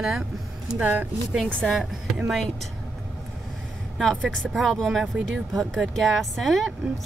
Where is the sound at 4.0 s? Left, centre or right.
Centre.